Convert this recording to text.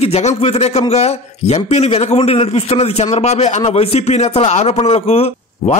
జగన్కు వ్యతిరేకంగా ఎంపీని వెనక ఉండి నడిపిస్తున్నది చంద్రబాబే అన్న వైసీపీ నేతల ఆరోపణలకు.